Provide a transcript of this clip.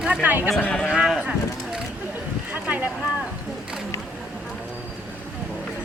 ผ้าไตรกับผ้าค่ะ ผ้าไตรและผ้า